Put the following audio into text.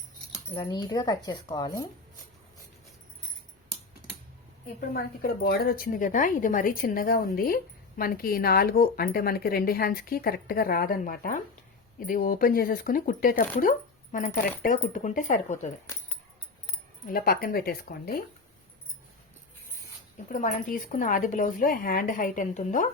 ఇలా నీట్గా కట్ చేసుకోవాలి. ఇప్పుడు మనకి ఇక్కడ బార్డర్ వచ్చింది కదా, ఇది మరీ చిన్నగా ఉంది. మనకి 4 అంటే మనకి 2 హ్యాండ్స్కి కరెక్ట్గా రాదనమాట. ఇది ఓపెన్ చేసేసుకుని కుట్టేటప్పుడు మనం కరెక్ట్గా కుట్టుకుంటే సరిపోతుంది. ఇలా పక్కన పెట్టేసుకోండి. ఇప్పుడు మనం తీసుకున్న ఆది బ్లౌజ్లో హ్యాండ్ హైట్ ఎంత ఉందో